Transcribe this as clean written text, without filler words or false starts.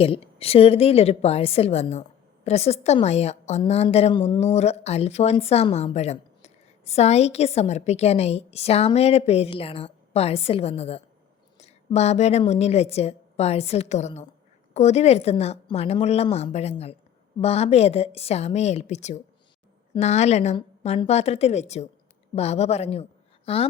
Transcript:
ഷിർദിയിലൊരു parcel വന്നു. പ്രശസ്തമായ ഒന്നാന്തരം 300 അൽഫോൻസ മാമ്പഴം. സായിക്ക് സമർപ്പിക്കാനായി ശ്യാമയുടെ പേരിലാണ് പാഴ്സൽ വന്നത്. ബാബയുടെ മുന്നിൽ വെച്ച് പാഴ്സൽ തുറന്നു. കൊതി വരുത്തുന്ന മണമുള്ള മാമ്പഴങ്ങൾ. ബാബയത് ശ്യാമയെ ഏൽപ്പിച്ചു. 4 എണ്ണം മൺപാത്രത്തിൽ വെച്ചു. ബാബ പറഞ്ഞു, ആ.